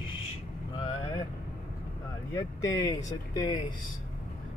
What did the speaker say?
É. Ali é tenso, é tenso.